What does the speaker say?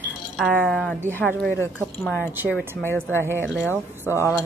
I dehydrated a couple of my cherry tomatoes that I had left. So all I